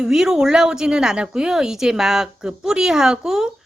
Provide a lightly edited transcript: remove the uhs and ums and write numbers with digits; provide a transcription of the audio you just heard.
위로 올라오지는 않았고요. 이제 막 그 뿌리하고